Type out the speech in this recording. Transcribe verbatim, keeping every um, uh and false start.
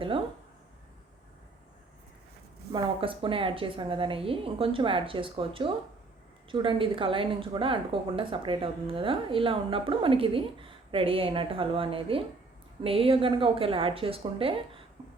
ఇందులో మనం ఒక స్పూనే యాడ్ చేసాం కదా నెయ్యి, ఇంకొంచెం యాడ్ చేసుకోవచ్చు. చూడండి, ఇది కళాయి నుంచి కూడా అంటుకోకుండా సపరేట్ అవుతుంది కదా. ఇలా ఉన్నప్పుడు మనకి ఇది రెడీ అయినట్టు హల్వా అనేది. నెయ్యి కనుక ఒకవేళ యాడ్ చేసుకుంటే.